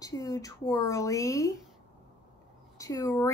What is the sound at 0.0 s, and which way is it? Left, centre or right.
A woman's voice, centre.